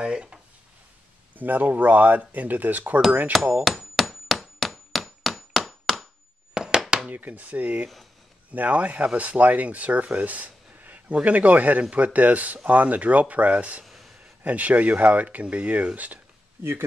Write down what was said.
Metal rod into this 1/4 inch hole, and you can see now I have a sliding surface. We're going to go ahead and put this on the drill press and show you how it can be used. You can